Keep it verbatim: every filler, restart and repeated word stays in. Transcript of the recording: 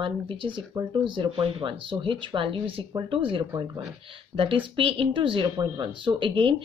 Which is equal to zero point one. So H value is equal to zero point one, that is P into zero point one. So again.